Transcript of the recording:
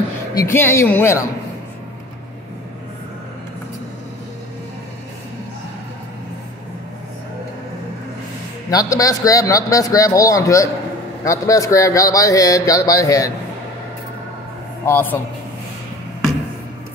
You can't even win them. Not the best grab, not the best grab. Hold on to it. Not the best grab. Got it by the head, got it by the head. Awesome.